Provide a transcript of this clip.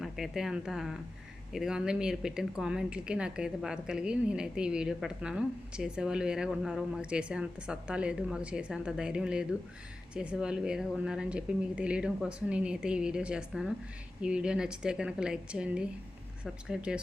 నాకైతే అంత ఇదిగా ఉంది. మీరు పెట్టిన కామెంట్లకి నాకైతే బాధ కలిగి నేనైతే ఈ వీడియో పెడుతున్నాను. చేసేవాళ్ళు వేరేగా ఉన్నారు, మాకు చేసే అంత సత్తా లేదు, మాకు చేసే అంత ధైర్యం లేదు, చేసేవాళ్ళు వేరేగా ఉన్నారని చెప్పి మీకు తెలియడం కోసం నేనైతే ఈ వీడియో చేస్తాను. ఈ వీడియో నచ్చితే కనుక లైక్ చేయండి, సబ్స్క్రైబ్ చేసుకోండి.